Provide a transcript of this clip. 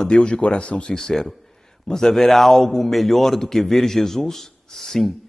A Deus de coração sincero. Mas haverá algo melhor do que ver Jesus? Sim.